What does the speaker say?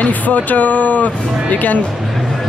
Any photo, you can.